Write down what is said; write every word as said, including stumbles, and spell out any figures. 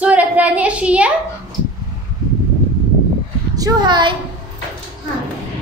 الصورة الثانية إيش هي؟ شو هاي؟